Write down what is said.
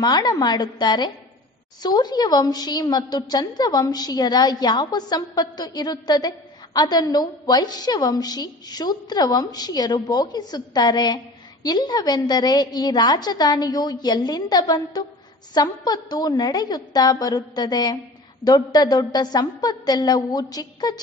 ನಿರ್ಮಾಣ ಮಾಡುತ್ತಾರೆ. ಸೂರ್ಯವಂಶಿ ಮತ್ತು ಚಂದ್ರವಂಶೀಯರ ಯಾವ ಸಂಪತ್ತು ಇರುತ್ತದೆ? ಅದನ್ನು ವೈಶ್ಯವಂಶಿ, ಶೂದ್ರವಂಶೀಯರು ಭೋಗಿಸುತ್ತಾರೆ. ಇಲ್ಲವೆಂದರೆ ಈ ರಾಜಧಾನಿಯು ಎಲ್ಲಿಂದ ಬಂತು? ಸಂಪತ್ತು ನಡೆಯುತ್ತಾ ಬರುತ್ತದೆ. ದೊಡ್ಡ ದೊಡ್ಡ ಸಂಪತ್ತೆಲ್ಲವೂ ಚಿಕ್ಕ.